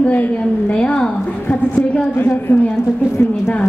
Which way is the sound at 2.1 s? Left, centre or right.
Left.